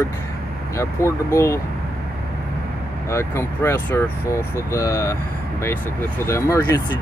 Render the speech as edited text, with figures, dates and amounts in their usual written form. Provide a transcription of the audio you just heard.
A portable compressor for the basically for the emergency.